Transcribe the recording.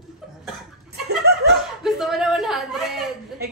Gusto mo na 100.